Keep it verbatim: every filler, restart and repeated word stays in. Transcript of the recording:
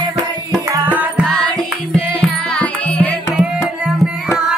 भैया गाड़ी में आए, ट्रेन में।